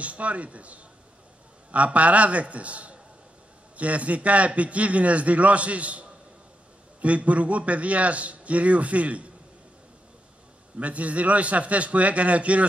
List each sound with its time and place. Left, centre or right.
0.0 s a man's voice: right
10.8 s a man's voice: right